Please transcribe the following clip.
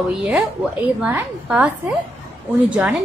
وأيضا طاسة، ونجانا.